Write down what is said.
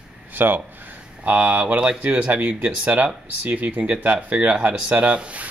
So what I'd like to do is have you get set up, see if you can get that figured out how to set up.